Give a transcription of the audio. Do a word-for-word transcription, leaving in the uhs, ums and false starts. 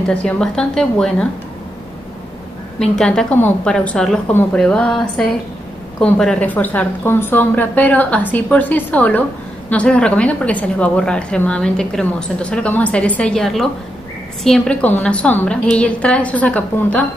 Pigmentación bastante buena. Me encanta como para usarlos como prebase, como para reforzar con sombra, pero así por sí solo no se los recomiendo porque se les va a borrar, extremadamente cremoso. Entonces lo que vamos a hacer es sellarlo siempre con una sombra. Y él trae su sacapunta.